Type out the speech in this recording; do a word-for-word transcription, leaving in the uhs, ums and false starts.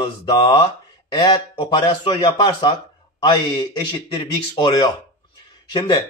Eğer operasyon yaparsak I eşittir B X oluyor. Şimdi.